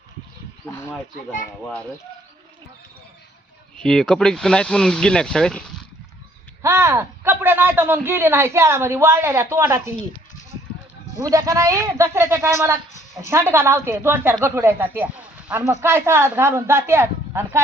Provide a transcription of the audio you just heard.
माहिती झाला वार. हे कपडे नाहीत म्हणून गेले नाही का शाळेत? हा, कपडे नाही तर मग गेले नाही शाळामध्ये वाळलेल्या तोंडाची ही. उद्या का नाही दसऱ्याच्या टायमाला शांडगा लावते दोन चार गठुड्याचा त्या, आणि मग काय शाळात घालून जात्यात आणि काय.